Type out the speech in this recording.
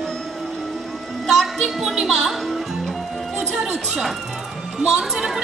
কার্তিক পূর্ণিমা পূজার উৎসব। মঞ্চের উপরে।